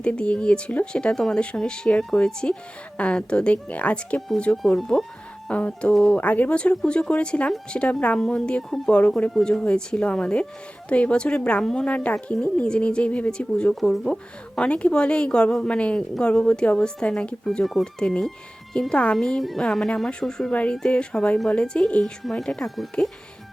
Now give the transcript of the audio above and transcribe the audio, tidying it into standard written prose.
দিয়ে গিয়েছিল, সেটা তোমাদের সঙ্গে শেয়ার করেছি। তো আজকে পুজো করব। তো আগের বছরও পুজো করেছিলাম, সেটা ব্রাহ্মণ দিয়ে খুব বড় করে পুজো হয়েছিল আমাদের। তো এবছরে ব্রাহ্মণ আর ডাকিনি, নিজে নিজেই ভেবেছি পুজো করব। অনেকে বলে এই গর্ভবতী অবস্থায় নাকি পুজো করতে নেই, কিন্তু আমি মানে আমার শ্বশুর বাড়িতে সবাই বলে যে এই সময়টা ঠাকুরকে